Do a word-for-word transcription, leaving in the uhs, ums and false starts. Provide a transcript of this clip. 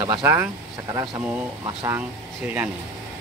Pasang, sekarang saya mau masang sealnya nih.